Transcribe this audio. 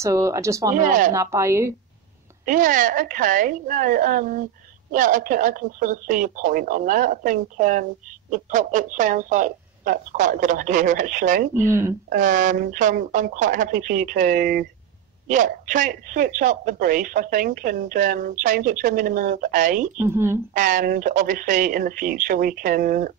So I just want to run that by you. Yeah, okay. No, yeah, I can sort of see your point on that. I think it sounds like that's quite a good idea, actually. So I'm quite happy for you to, yeah, switch up the brief, I think, and change it to a minimum of 8. And obviously in the future we can